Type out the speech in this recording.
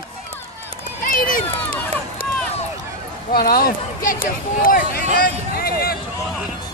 Hayden! Come on, Alan. Get your four!